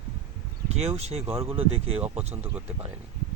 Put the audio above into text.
কেউ সেই ঘরগুলো দেখে অপছন্দ করতে পারেনি।